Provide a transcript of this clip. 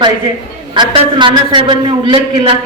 पाहिजे. आताच नानासाहेबांनी उल्लेख केला.